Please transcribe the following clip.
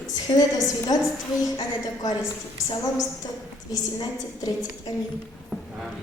Схили до свідоцтв твоїх, а не до користі. Псалом 118:30. Амінь.